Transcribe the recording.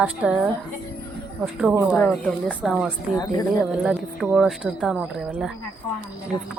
Last ಅಷ್ಟ್ರು ಹೋದ್ರೆ ಅವತ್ತೊಂದು ದಿವ್ಸ ನಾವು ವಸ್ತಿ ಇದ್ದೀವಿ. ಅವೆಲ್ಲ ಗಿಫ್ಟ್ಗಳು ಅಷ್ಟು ಇರ್ತಾವೆ ನೋಡ್ರಿ ಅವೆಲ್ಲ ಗಿಫ್ಟ್.